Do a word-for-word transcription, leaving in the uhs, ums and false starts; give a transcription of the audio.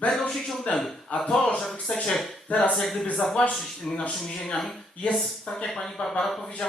Będą się ciągnęły. A to, że wy chcecie teraz jak gdyby zawłaszczyć tymi naszymi ziemiami, jest, tak jak pani Barbara powiedziała,